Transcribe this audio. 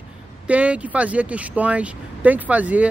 Tem que fazer questões, tem que fazer.